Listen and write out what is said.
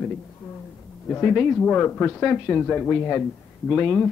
You see, these were perceptions that we had gleaned.